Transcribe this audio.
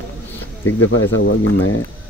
एक दफ़ा ऐसा हुआ कि मैं